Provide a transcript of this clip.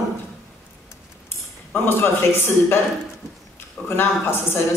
Man måste vara flexibel och kunna anpassa sig.